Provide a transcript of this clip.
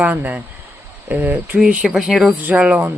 Czuję się właśnie rozżalony.